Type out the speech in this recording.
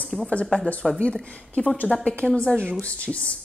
Que vão fazer parte da sua vida, que vão te dar pequenos ajustes.